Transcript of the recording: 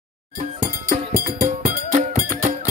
(no speech)